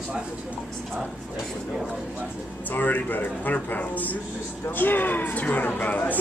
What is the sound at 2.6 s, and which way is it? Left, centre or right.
Speech, left.